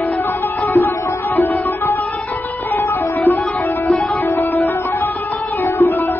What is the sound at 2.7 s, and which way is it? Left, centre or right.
Music, left.